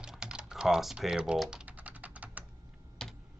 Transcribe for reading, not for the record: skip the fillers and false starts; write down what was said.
cost payable.